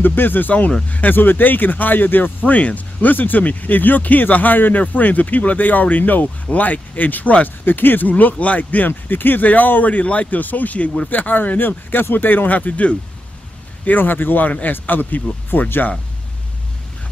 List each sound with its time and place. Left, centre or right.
0.0 s speech: left
1.1 s speech: left
7.4 s speech: left
8.1 s speech: left
13.8 s speech: left
15.5 s speech: left